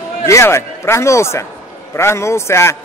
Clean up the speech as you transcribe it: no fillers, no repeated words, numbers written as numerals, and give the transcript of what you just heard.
Делай. Прогнулся. Прогнулся.